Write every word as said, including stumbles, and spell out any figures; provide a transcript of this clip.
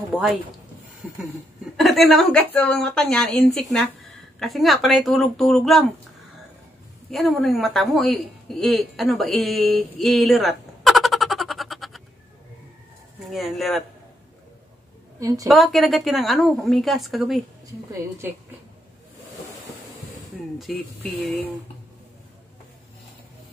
Buhay. Tingnan mo guys, ang mata niya, insik na. Kasi nga, panay tulog-tulog lang. Yan mo na yung mata mo, i, i ano ba, i, ilirat. Yan, lirat. Incheck. Baka kinagat ka ng ano, umigas kagabi. Siyempre, incheck. Hmm, si feeling.